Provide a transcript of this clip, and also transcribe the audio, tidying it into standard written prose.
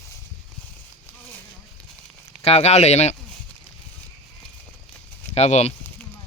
ข้าวเลยใช่ไหมครับ ครับผม